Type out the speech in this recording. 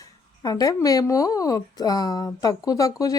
అంటే మేము తక్కువ తక్కువ.